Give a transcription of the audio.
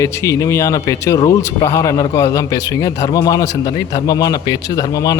பேச்சு, இனிமையான பேச்சு, ரூல்ஸ் பிரகாரம் என்ன இருக்கோ அதுதான் பேசுவீங்க. தர்மமான சிந்தனை, தர்மமான பேச்சு, தர்மமான